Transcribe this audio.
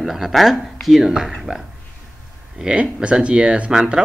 ម្ដងថាតើជានរណាបាទ។ OK បើសិនជាស្មានត្រូវ។